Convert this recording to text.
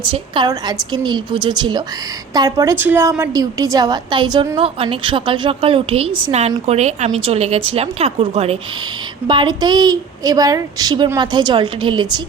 কারণ আজকে নীল পুজো ছিল। তারপরে ছিল আমার ডিউটি যাওয়া, তাই জন্য অনেক সকাল সকাল উঠেই স্নান করে আমি চলে গেছিলাম ঠাকুর ঘরে। বাড়িতেই এবার শিবের মাথায় জলটা ঢেলেছি।